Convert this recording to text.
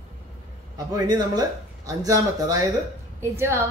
അപ്പോൾ ഇനി നമ്മൾ അഞ്ചാമത്തെ, അതായത് ഏറ്റവും.